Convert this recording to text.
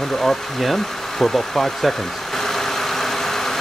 RPM for about 5 seconds.